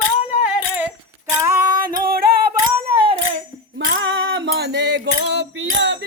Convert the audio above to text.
બોલે રે, કાનુડો બોલે રે, મા મને ગોપીઓ.